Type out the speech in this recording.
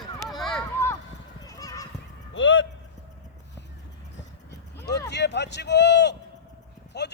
Good. 또 뒤에 받치고.